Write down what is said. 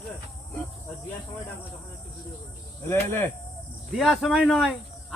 দেওয়ার সময় নয়।